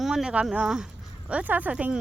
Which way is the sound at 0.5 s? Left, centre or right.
Centre.